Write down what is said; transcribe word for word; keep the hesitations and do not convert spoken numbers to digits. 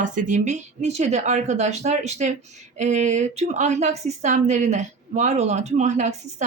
Bahsedeyim bir. Nietzsche'de arkadaşlar işte e, tüm ahlak sistemlerine, var olan tüm ahlak sistemlerine